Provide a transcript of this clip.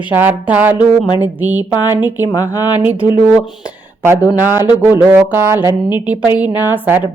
పురుషార్థాలు మణిద్వీపానికి మహానిధులు. 14 లోకాలన్నిటిపైన.